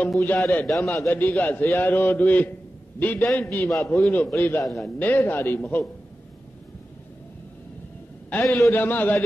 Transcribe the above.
မူကြတဲ့ ဓမ္မကထိကဆရာတော်တွေ ဒီတိုင်းပြည်မှာ ဘုန်းကြီးတို့ပရိသတ်က နည်းတာတွေမဟုတ်။ အဲဒီလို ဓမ္မကထ